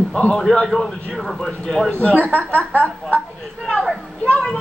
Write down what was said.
Uh-oh, here I go in the juniper bush again. Get over. Get over.